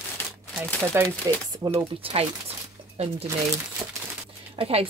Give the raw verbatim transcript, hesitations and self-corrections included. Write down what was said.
Okay, so those bits will all be taped underneath. Okay,